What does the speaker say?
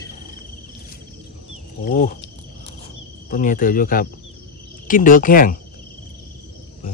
โอ้ ตัวนี้เติบอยู่ครับ กินเดือกแฮง